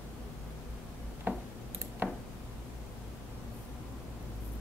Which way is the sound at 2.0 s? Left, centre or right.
Right.